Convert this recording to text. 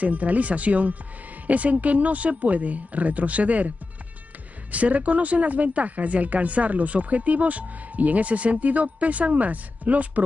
Descentralización es en que no se puede retroceder. Se reconocen las ventajas de alcanzar los objetivos y en ese sentido pesan más los pros.